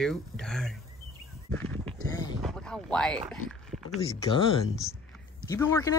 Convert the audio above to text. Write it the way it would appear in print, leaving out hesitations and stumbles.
Dang. Dang. Look how white. Look at these guns. You been working